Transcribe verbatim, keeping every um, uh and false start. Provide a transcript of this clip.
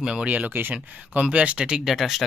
Memory allocation. Compare static data.